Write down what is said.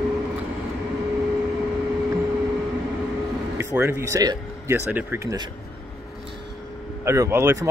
Before any of you say it, yes, I did precondition. I drove all the way from